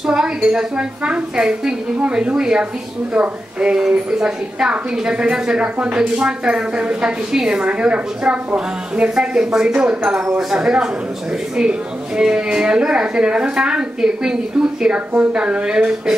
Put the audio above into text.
Suoi, della sua infanzia e quindi di come lui ha vissuto la città. Quindi c'è per esempio il racconto di quanto erano frequentati i cinema, che ora purtroppo in effetti è un po' ridotta la cosa, però sì, allora ce n'erano tanti e quindi tutti raccontano le loro esperienze.